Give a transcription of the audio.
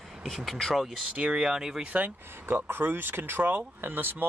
You can control your stereo and everything. Got cruise control in this model.